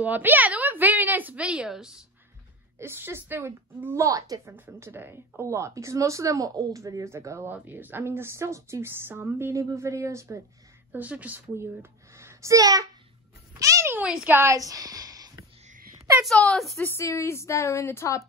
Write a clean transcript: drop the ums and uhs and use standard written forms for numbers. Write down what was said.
But yeah, they were very nice videos. It's just they were a lot different from today. A lot. Because most of them were old videos that got a lot of views. I mean, they still do some Beanie Boo videos, but those are just weird. So yeah. Anyways, guys, that's all of the series that are in the top.